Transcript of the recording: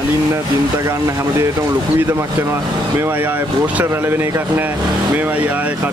අඳින්න, තින්ත ගන්න හැම දෙයකටම ලොකු වියදමක් යනවා. මේවා ආයේ පෝස්ටර් රැලවෙන එකක් නෑ. මේවා ආයේ.